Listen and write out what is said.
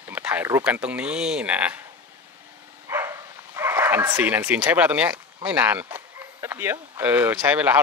มาถ่ายรูปกันตรงนี้นะ unseen unseen ใช้เวลาตรงนี้ไม่นาน แป๊บเดียว เออใช้เวลา